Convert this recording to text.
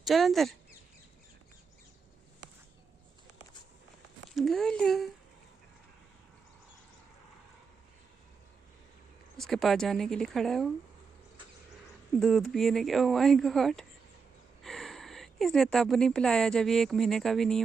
चल अंदर। गोलू उसके पास जाने के लिए खड़ा है वो, दूध पीने के। ओ my God, इसने तब नहीं पिलाया जब ये 1 महीने का भी नहीं।